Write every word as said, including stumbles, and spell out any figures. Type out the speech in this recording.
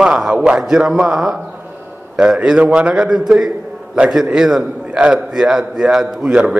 Ma aha wax jira, ma aha. Ciidan waa naga dhintay, laakiin ciidan aad iyo aad iyo aad u yar.